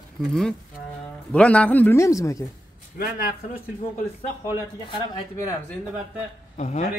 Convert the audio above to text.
Bular narxini bilmaymizmi, aka? Bular narxini o'zi telefon qilishsa, holatiga qarab aytib beramiz. Endi bu yerda.